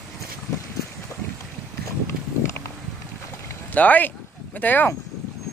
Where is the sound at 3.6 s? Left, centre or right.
Left.